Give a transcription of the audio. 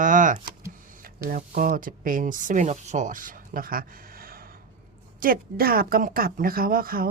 ะ แล้วก็จะเป็น Seven of Swords นะคะ เจ็ดดาบกำกับนะคะว่าเขา